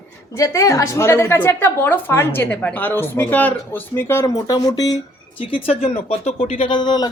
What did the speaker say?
যাতে অস্মিকাদের কাছে একটা বড় ফান্ড যেতে পারে। আর অস্মিকার মোটামুটি চিকিৎসার জন্য কত কোটি টাকা দাদা?